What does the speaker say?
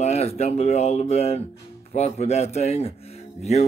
Last Dumbledore, then fuck with that thing. You.